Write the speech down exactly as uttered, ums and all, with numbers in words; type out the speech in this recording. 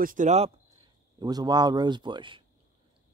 Twist it up. It was a wild rose bush.